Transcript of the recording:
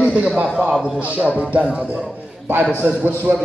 Anything of my Father that shall be done for them. The Bible says, whatsoever.